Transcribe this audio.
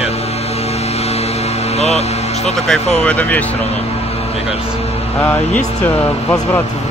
Нет. Но что-то кайфовое в этом есть все равно, мне кажется. А есть возврат в